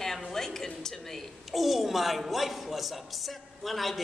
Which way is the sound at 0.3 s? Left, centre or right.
Centre.